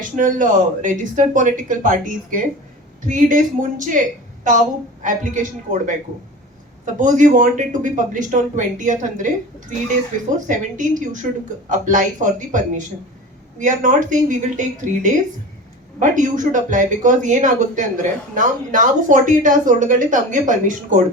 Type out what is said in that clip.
National registered political ಪಾರ್ಟೀಸ್ಗೆ 3 days ಮುಂಚೆ ತಾವು application ಕೊಡಬೇಕು. Suppose you wanted to be published on 20th ಅಂದರೆ, 3 days before, 17th, you should apply for the permission. We are not saying we will take 3 days, but you should apply, because ಏನಾಗುತ್ತೆ ಅಂದರೆ, ನಾವು 48 hours ಒಳಗಡೆ ತಮಗೆ permission ಕೊಡ್ಬೇಕು.